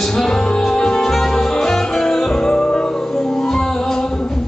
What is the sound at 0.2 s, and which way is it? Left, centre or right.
Music, centre.